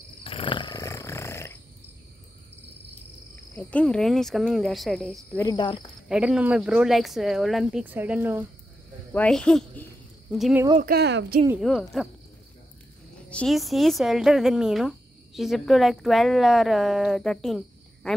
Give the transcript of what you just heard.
I think rain is coming that side. It's very dark. I don't know, my bro likes Olympics. I don't know why. Jimmy woke up. Jimmy woke up. She's elder than me, you know. She's up to like 12 or 13. I'm